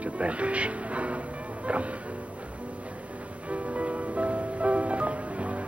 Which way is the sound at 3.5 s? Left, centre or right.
Right.